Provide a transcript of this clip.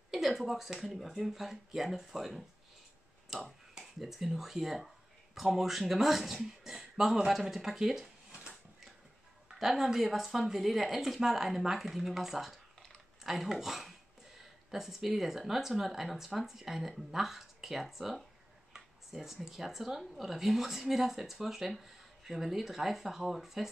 In der Infobox, da könnt ihr mir auf jeden Fall gerne folgen. So, jetzt genug hier Promotion gemacht. Machen wir weiter mit dem Paket. Dann haben wir was von Weleda. Endlich mal eine Marke, die mir was sagt. Ein Hoch. Das ist Weleda seit 1921, eine Nachtkerze. Ist da jetzt eine Kerze drin? Oder wie muss ich mir das jetzt vorstellen? Revelet, reife Haut, fest.